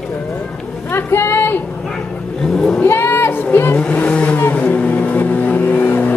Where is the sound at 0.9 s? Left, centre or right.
Left.